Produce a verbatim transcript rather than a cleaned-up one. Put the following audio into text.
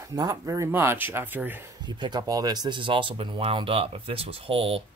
Not very much after you pick up all this. This has also been wound up. If this was whole,